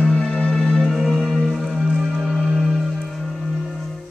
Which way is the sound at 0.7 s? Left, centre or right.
Centre.